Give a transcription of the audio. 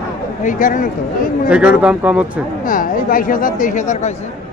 এই কারণে তো। এই কারণে দাম কম হচ্ছে। হ্যাঁ, এই 22,000 23,000 কয়েছে।